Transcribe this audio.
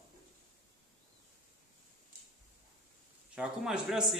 Și acum aș vrea să